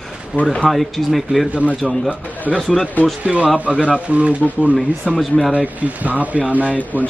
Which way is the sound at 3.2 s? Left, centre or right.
Right.